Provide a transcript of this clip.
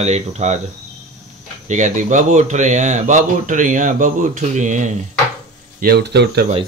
Late उठा आज। ये कहती बाबू उठ रहे हैं, बाबू उठ रही हैं, बाबू उठ रही हैं। ये उठते उठते भाई।